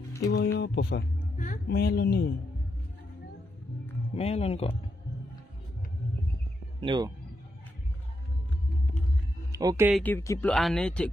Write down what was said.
Iki wohe apa, Fa? Melon nih. Melon kok. Yo. Oke, iki ciplukane cek.